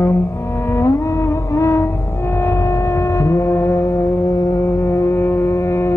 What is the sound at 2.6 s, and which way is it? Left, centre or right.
Hum, left.